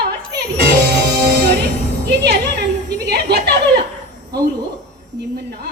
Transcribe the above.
ಅಷ್ಟೇ ರೀ. ನೋಡಿ, ಇದೆಲ್ಲ ನಾನು ನಿಮಗೆ ಗೊತ್ತಾಗಲ್ಲ. ಅವರು ನಿಮ್ಮನ್ನ.